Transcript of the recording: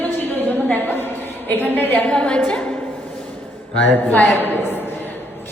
ছিল, ওই জন্য দেখো এখানটায় দেখা হয়েছে fire place.